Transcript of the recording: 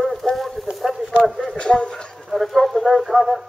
Move forward to the 75 metre point and adopt the low cover.